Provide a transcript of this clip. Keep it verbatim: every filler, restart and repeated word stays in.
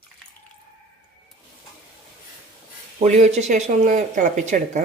പുളി ഒഴിച്ച ശേഷം ഒന്ന് തിളപ്പിച്ചെടുക്കാം.